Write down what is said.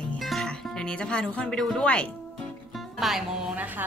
อย่างเงี้ยค่ะ เดี๋ยวนี้จะพาทุกคนไปดูด้วย บ่ายโมงนะคะ